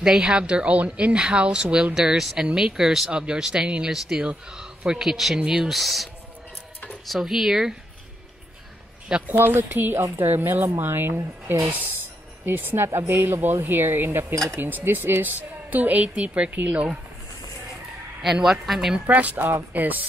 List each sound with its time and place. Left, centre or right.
0.0 s speech: centre
2.0 s a man's voice: centre
3.1 s a man's voice: right
3.6 s speech: right
5.0 s a man's voice: centre
7.1 s a man's voice: centre
9.4 s speech: right
14.6 s a woman's voice: right
16.2 s a woman's voice: right
18.2 s a man's voice: centre
19.0 s a woman's voice: right
19.3 s a woman's voice: right